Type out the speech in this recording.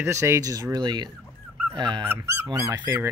This age is really one of my favorite.